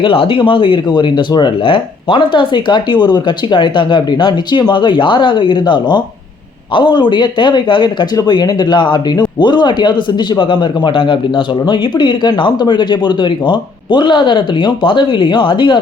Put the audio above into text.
அதிகமாக இருக்க ஒரு இந்த சூழல்ல பணத்தாசை காட்டி ஒருவர் கட்சிக்கு அழைத்தாங்க அப்படின்னா நிச்சயமாக யாராக இருந்தாலும் அவங்களுடைய தேவைக்காக இந்த கட்சியில போய் இணைந்துடலாம் அப்படின்னு ஒரு வாட்டியாவது சிந்திச்சு பார்க்காம இருக்க மாட்டாங்க அப்படின்னு தான் சொல்லணும். இப்படி இருக்க நாம் தமிழ் கட்சியை பொறுத்த வரைக்கும் பொருளாதாரத்திலையும் பதவியிலையும் அதிகார